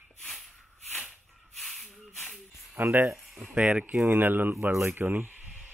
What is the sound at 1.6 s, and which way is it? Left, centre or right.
Hiss, centre.